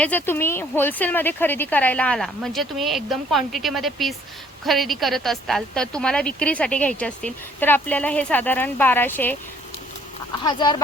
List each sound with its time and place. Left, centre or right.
0.0 s a woman's voice: centre
10.4 s speech: centre